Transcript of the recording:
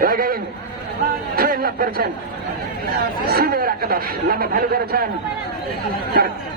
Again train love করেছেন senior একাদশ, লম্বা ভ্যালু করেছেন। তার।